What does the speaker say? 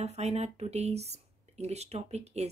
Fine Art. Today's English topic is